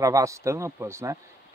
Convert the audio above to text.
Travar as tampas, né?